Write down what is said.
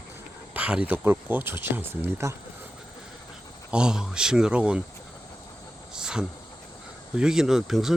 파리도 끓고 좋지 않습니다. 싱그러운 산. 여기는 병선.